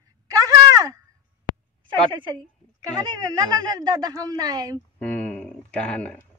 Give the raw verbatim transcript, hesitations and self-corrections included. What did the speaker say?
कहाँ? Sorry sorry sorry, कहाँ? नहीं, ना ना ना दादा, हम ना आए। हम्म कहा ना।